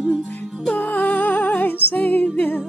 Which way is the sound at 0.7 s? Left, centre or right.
Left.